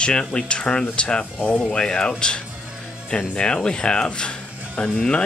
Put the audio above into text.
Gently turn the tap all the way out, and now we have a